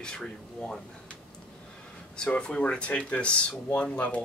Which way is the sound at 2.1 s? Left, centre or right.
Centre.